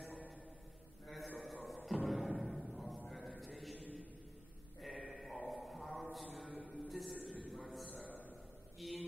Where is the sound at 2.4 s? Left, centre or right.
Centre.